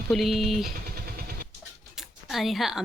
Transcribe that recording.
फुली आणि हा.